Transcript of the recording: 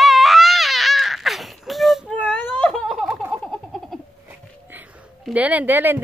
No puedo. Delen, delen.